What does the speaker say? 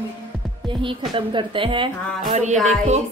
यहीं खत्म करते हैं। और ये देखो।